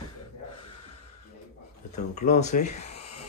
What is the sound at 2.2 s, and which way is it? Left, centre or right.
Speech, left.